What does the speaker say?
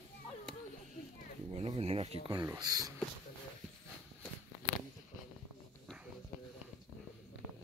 Y bueno, venir aquí con los.